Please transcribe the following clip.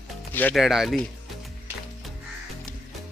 या डैडाली।